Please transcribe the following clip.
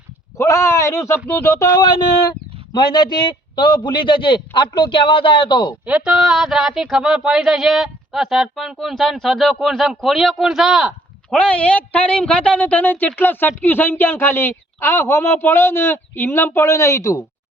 ખોળા, એનું સપનું જોતો હોય ને મહિનાથી તો ભૂલી જજે, આટલું કહેવા જાય તો. એ તો આજ રાતે ખબર પડી જશે કે સરપંચ કોણ છે ને સદો કોણ છે ને ખોડીયો કોણ છે. ખોળા, એક થાળી ખાતા ને તને કેટલા સટક્યું છે એમ ક્યાં ખાલી આ હોમો પડ્યો ને એમનેમ પડ્યો નહીં તું.